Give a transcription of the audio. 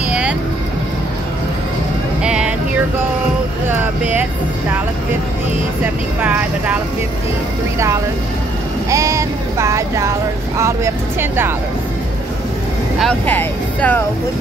In. And here goes the bets, $1.50, $75, $1.50, $3, and $5, all the way up to $10. Okay, so.